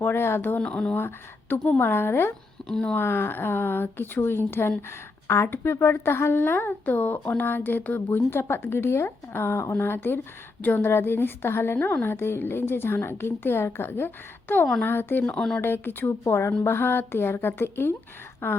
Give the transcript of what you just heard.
ᱯᱚᱨᱮ ᱟᱫᱚ ᱱᱚᱜᱼᱚ ᱱᱚᱣᱟ ᱛᱩᱯᱩ ᱢᱟᱲᱟᱝ ᱨᱮ ᱱᱚᱣᱟ ᱠᱤᱪᱷᱩ ᱤᱧ ᱴᱷᱮᱱ ᱟᱨᱴ ᱯᱮᱯᱟᱨ ᱛᱟᱦᱮᱸ ᱞᱮᱱᱟ, ᱛᱚ ᱚᱱᱟ ᱡᱮᱦᱮᱛᱩ ᱵᱟᱹᱧ ᱪᱟᱯᱟᱫ ᱜᱤᱰᱤᱭᱟ, ᱚᱱᱟ ᱠᱷᱟᱹᱛᱤᱨ ᱡᱚᱸᱫᱽᱨᱟ ᱡᱤᱱᱤᱥ ᱛᱟᱦᱮᱸ ᱞᱮᱱᱟ, ᱚᱱᱟ ᱠᱷᱟᱹᱛᱤᱨ ᱤᱧ ᱞᱟᱹᱭᱟᱹᱧ ᱡᱮ ᱡᱟᱦᱟᱱᱟᱜ ᱜᱤᱧ ᱛᱮᱭᱟᱨ ᱠᱟᱜ ᱜᱮ᱾ ᱛᱚ ᱚᱱᱟ ᱠᱷᱟᱹᱛᱤᱨ ᱱᱚᱜᱼᱚ ᱱᱚᱰᱮ ᱠᱤᱪᱷᱩ ᱯᱚᱨᱟᱱ ᱵᱟᱦᱟ ᱛᱮᱭᱟᱨ ᱠᱟᱛᱮ ᱤᱧ᱾